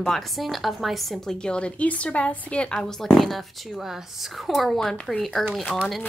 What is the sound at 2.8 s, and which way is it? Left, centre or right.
A woman's voice, centre.